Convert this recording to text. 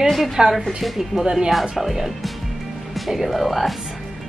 You're going to do powder for two people, then yeah, that's probably good. Maybe a little less.